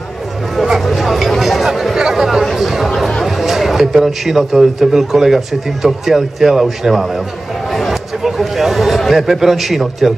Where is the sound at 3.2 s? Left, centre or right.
Centre.